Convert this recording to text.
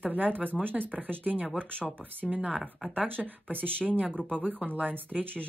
Представляет возможность прохождения воркшопов, семинаров, а также посещения групповых онлайн-встреч.